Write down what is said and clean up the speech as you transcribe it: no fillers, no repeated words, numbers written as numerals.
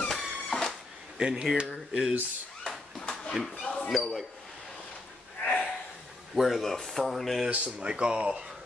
In here is, you know, like where the furnace and like all.